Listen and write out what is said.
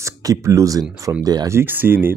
keep losing from there. As you seeing it.